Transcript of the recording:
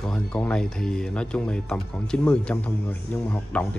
Ngoại hình con này thì nói chung là tầm khoảng 90% thôi mọi người, nhưng mà hoạt động thì.